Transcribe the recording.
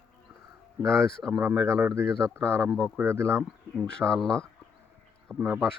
Guys, আমরা মেঘালয়ের দিকে যাত্রা আরম্ভ করে দিলাম ইনশাআল্লাহ। আপনার পাশে।